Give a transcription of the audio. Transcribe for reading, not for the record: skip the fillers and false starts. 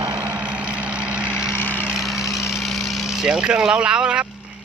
เสียงเครื่องเล้าๆนะครับ